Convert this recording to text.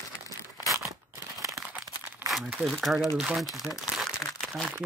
My favorite card out of the bunch is that.